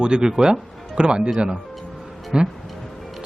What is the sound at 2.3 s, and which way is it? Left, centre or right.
Speech, right.